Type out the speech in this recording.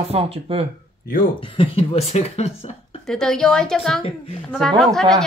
Enfants, tu peux. Yo. Il voit ça comme ça. Từ từ vô cho con. Bà rót hết ra.